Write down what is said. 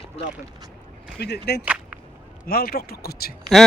ওই যে দেন, লাল টকটক করছে। হ্যাঁ।